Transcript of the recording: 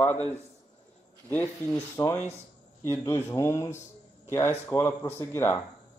Das definições e dos rumos que a escola prosseguirá.